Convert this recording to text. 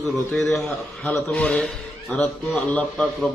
Zorurot óiye de hálotor uore añárattú Allah pak Rabbul